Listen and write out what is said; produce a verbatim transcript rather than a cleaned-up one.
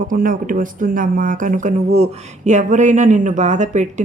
తప్పకుండా ఒకటి వస్తుందమ్మా. కనుక నువ్వు ఎవరైనా నిన్ను బాధ పెట్టి.